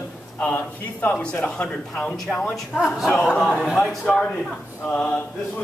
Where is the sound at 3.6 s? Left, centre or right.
Centre.